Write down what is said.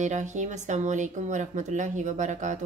रहीम। अस्सलाम वालेकुम वरहमतुल्लाहि वबरकातुहू।